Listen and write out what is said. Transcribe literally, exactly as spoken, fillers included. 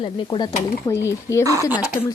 అన్నీ కూడా తొలగిపోయి ఏవైతే నష్టములు.